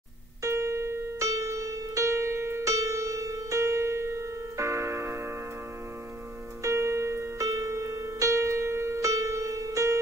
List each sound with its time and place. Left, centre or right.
0.4 s music: right
6.6 s keyboard: right